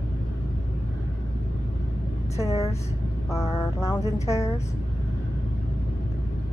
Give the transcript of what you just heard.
Chairs are lounging chairs.